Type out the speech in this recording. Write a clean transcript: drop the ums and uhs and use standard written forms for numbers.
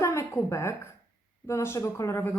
Damy kubek do naszego kolorowego.